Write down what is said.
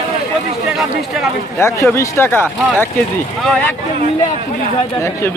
25 টাকা, 20 টাকা। 120 টাকা এক কেজি। হ্যাঁ, এক কেজি নিলে 120 হয়। 120।